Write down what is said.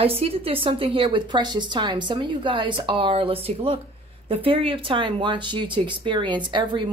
I see that there's something here with precious time. Some of you guys are, let's take a look. The Fairy of Time wants you to experience every